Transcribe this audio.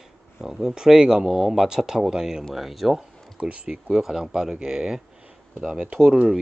Prey가 뭐 마차 타고 다니는 모양이죠. 끌 수 있고요. 가장 빠르게. 그 다음에 토르를.